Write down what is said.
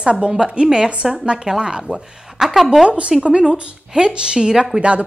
Bomba imersa naquela água. Acabou os 5 minutos, retira, cuidado.